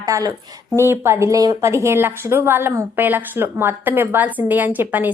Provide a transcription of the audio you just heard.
నీ 15 లక్షలు వాళ్ళ 30 లక్షలు మొత్తం ఇవ్వాల్సిందే అని చెప్పని.